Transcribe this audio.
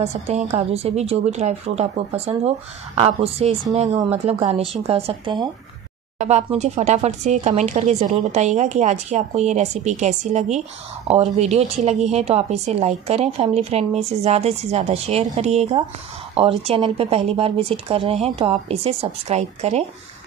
कर सकते हैं काजू से भी, जो भी ड्राई फ्रूट आपको पसंद हो आप उससे इसमें मतलब गार्निशिंग कर सकते हैं। अब आप मुझे फटाफट से कमेंट करके ज़रूर बताइएगा कि आज की आपको ये रेसिपी कैसी लगी, और वीडियो अच्छी लगी है तो आप इसे लाइक करें, फैमिली फ्रेंड में इसे ज़्यादा से ज़्यादा शेयर करिएगा, और चैनल पे पहली बार विज़िट कर रहे हैं तो आप इसे सब्सक्राइब करें।